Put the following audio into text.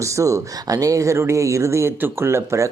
கிறிஸ்து அநேகருடைய இருதயத்துக்குள்ள.